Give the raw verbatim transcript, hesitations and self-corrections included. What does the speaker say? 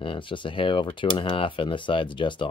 And it's just a hair over two and a half, and this side's just on.